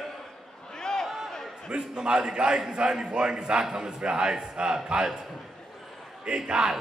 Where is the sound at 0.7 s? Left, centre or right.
Centre.